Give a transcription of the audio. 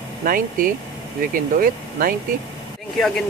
90. We can do it. 90. Thank you again.